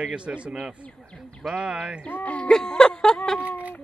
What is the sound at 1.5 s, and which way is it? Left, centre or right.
Speech, right.